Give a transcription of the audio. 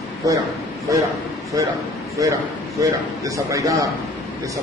Fuera, fuera, fuera, fuera, fuera. Desarraigada.